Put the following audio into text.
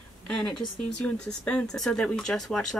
And it just leaves you in suspense. So that we just watched